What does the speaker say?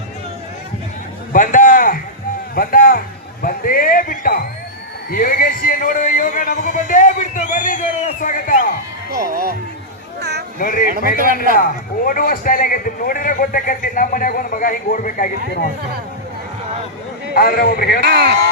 ಬಂದ ಬಂದ ಬಂದೇ ಬಿಟ್ಟ. ಯೋಗೇಶಿ ನೋಡುವ ಯೋಗ ನಮಗೂ ಬಂದೇ ಬಿಡ್ತು. ಬರ್ಲಿ, ಜೋರದ ಸ್ವಾಗತ. ನೋಡ್ರಿ ಪೈಲ್ವಾನ್ರ ಓಡುವ ಸ್ಟೈಲ್ ಆಗೈತಿ. ನೋಡಿದ್ರೆ ಗೊತ್ತಾಕತ್ತಿ, ನಮ್ಮ ಮನ್ಯಾಗ ಒಂದ್ ಮಗ ಹಿಂಗ್ ಓಡ್ಬೇಕಾಗಿತ್ತೇನೋ ಅಂತ. ಆದ್ರ ಒಬ್ರು ಹೇಳ.